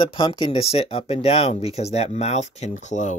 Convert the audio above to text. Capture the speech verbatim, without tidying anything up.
The pumpkin to sit up and down because that mouth can close.